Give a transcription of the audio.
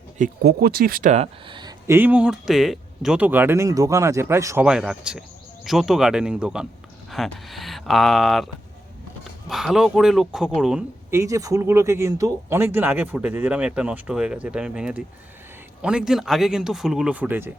এই কোকো চিপসটা এই মুহূর্তে যত গার্ডেনিং দোকান আছে প্রায় সবাই রাখছে, যত গার্ডেনিং দোকান। হ্যাঁ, আর ভালো করে লক্ষ্য করুন, এই যে ফুলগুলোকে কিন্তু অনেক দিন আগে ফুটেছে, যেরকম একটা নষ্ট হয়ে গেছে, এটা আমি ভেঙে দিই। অনেক দিন আগে কিন্তু ফুলগুলো ফুটেছে।